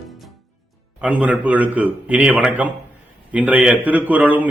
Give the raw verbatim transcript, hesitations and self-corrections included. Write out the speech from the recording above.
அன்பு நட்புகளுக்கு இனிய வணக்கம். இன்றைய திருக்குறளும்.